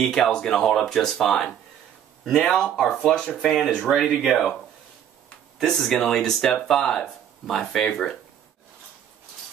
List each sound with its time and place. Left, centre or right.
0.0 s speech: centre
5.6 s speech: centre